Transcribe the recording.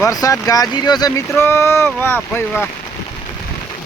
વરસાદ ગાજી રહ્યો છે મિત્રો. વાહ ભાઈ વાહ.